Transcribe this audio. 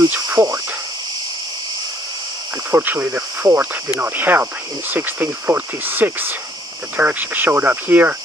Huge fort. Unfortunately, the fort did not help. In 1646, the Turks showed up here.